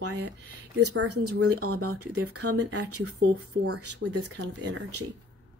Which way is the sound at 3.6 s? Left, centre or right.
Right.